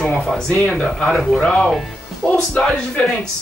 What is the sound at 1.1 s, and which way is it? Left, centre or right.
Speech, centre.